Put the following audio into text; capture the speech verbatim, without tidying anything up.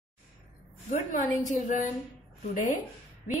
Good morning, children. Today we